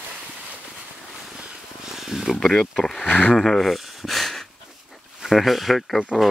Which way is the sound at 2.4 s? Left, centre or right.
Centre.